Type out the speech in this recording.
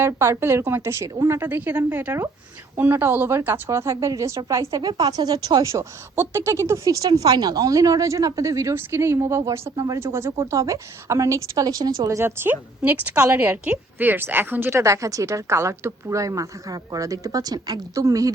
Purple এরকম একটা shade. ওড়নাটা দেখিয়ে দেন ভাই এটারও। ওড়নাটা অল ওভার কাজ করা থাকবে। আর ড্রেসটার প্রাইস থাকবে 5600। প্রত্যেকটা কিন্তু fixed and final. Online অর্ডারের জন্য আপনাদের ভিডিওর স্ক্রিনে ইমো বা হোয়াটসঅ্যাপ নাম্বারে যোগাযোগ করতে হবে। আমরা নেক্সট কালেকশনে চলে যাচ্ছি, নেক্সট কালারে আর কি। ভিউয়ার্স, এখন যেটা দেখাচ্ছি এটার কালার তো পুরাই মাথা খারাপ করা, দেখতে পাচ্ছেন একদম মেহেদি।